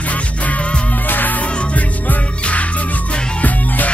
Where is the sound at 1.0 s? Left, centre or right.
Left.